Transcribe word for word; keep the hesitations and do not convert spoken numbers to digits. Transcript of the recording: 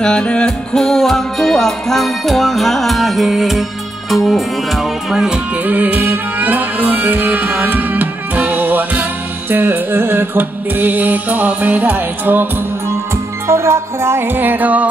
เดินควงพวกทั้งพวงหาเฮ คู่เราไม่เก รักรวนเรพันปวนเจอคนดีก็ไม่ได้ชม รักใครดอ